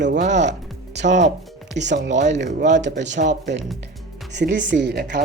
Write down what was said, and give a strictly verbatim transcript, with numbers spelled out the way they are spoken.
หรือว่าชอบ อี สองร้อย หรือว่าจะไปชอบเป็น ซีรีส์สี่นะครับ